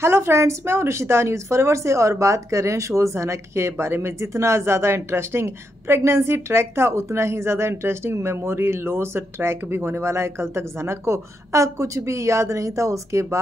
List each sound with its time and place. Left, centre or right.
0.0 s speech: right